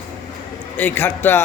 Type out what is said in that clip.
এই খাটটা।